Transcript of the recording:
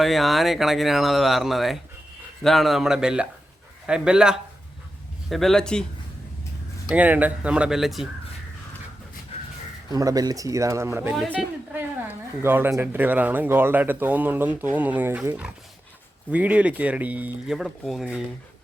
ഈ ആന കണക്കിനാണ് അത് വരണതേ. ഇതാണ് നമ്മുടെ ബെല്ല. ഏ ബെല്ല, ഏ ബെല്ലച്ചി, എങ്ങനെയുണ്ട് നമ്മുടെ ബെല്ലച്ചി? നമ്മുടെ ബെല്ലച്ചി, ഇതാണ് നമ്മുടെ ബെല്ലച്ചി. ഗോൾഡൻ റിട്രീവർ ആണ്. ഗോൾഡായിട്ട് തോന്നുന്നുണ്ടെന്ന് തോന്നുന്നു നിങ്ങൾക്ക്. വീഡിയോയിൽ കയറടി, എവിടെ പോകുന്നു നീ?